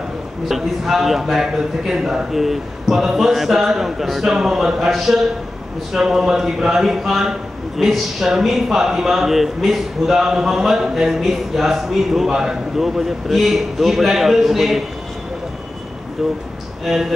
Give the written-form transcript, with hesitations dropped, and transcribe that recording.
Mr. Ishaq Black Belt second dan. For the first dan, Mr. Muhammad Arshad, Mr. Muhammad Ibrahim Khan, Miss Sharmeen Fatima, Miss Huda Muhammad and Miss Yasmin Mubarak. 2 बजे। 2 बजे। ये black belts ने 2। And.